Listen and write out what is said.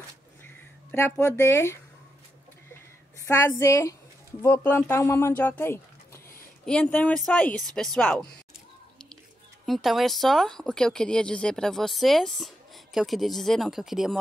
Pra poder fazer, vou plantar uma mandioca aí. E então é só isso, pessoal. Então é só o que eu queria dizer pra vocês. Que eu queria dizer, não, que eu queria mostrar.